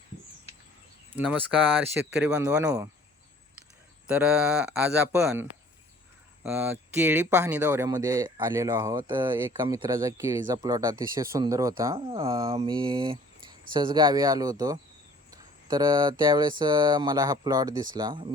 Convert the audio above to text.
नमस्कार शेतकरी बांधवांनो, तर आज आपण केळी पाहणी दौऱ्यामध्ये आलेलो आहोत. एका मित्राचा केळीचा प्लॉट अतिशय सुंदर होता. मी सहज गावी आलो होतो, तर त्यावेळेस मला हा प्लॉट दिसला.